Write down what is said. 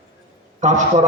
কাজ করা।